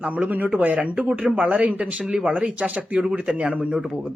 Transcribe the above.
നമ്മൾ മുന്നോട്ട് പോയ രണ്ടു കൂട്ടരും വളരെ ഇന്റൻഷനലി, വളരെ ഇച്ഛാശക്തിയോടുകൂടി തന്നെയാണ് മുന്നോട്ട് പോകുന്നത്.